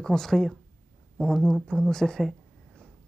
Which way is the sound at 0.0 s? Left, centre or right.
Centre.